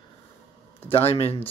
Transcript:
The diamond.